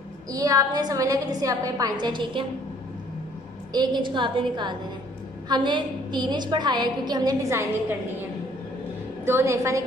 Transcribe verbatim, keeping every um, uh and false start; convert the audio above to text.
ये आपने समझना कि जैसे आपका ये पाँच है, ठीक है, एक इंच को आपने निकाल देना है। हमने तीन इंच बढ़ाया क्योंकि हमने डिज़ाइनिंग करनी है, दो नेफा।